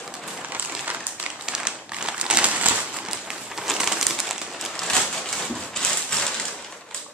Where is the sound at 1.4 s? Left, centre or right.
Right.